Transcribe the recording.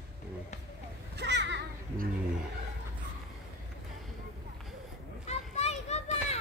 아빠 이거 봐.